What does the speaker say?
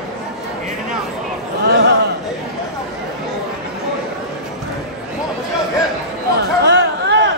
In and out. Come on, let's go. Yeah.